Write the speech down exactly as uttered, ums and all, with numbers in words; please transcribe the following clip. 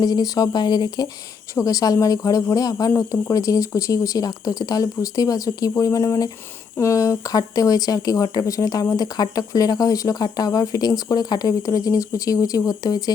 জিনিস সব বাইরে রেখে শোকেস আলমারি ঘরে ভরে আবার নতুন করে জিনিস গুছিয়ে গুছিয়ে রাখতে হচ্ছে। তাহলে বুঝতেই পারছো কী পরিমাণে মানে খাটতে হয়েছে আর কি ঘরটার পেছনে। তার মধ্যে খাটটা খুলে রাখা হয়েছিলো, খাটটা আবার ফিটিংস করে খাটের ভিতরে জিনিস গুছিয়ে গুছিয়ে ভরতে হয়েছে।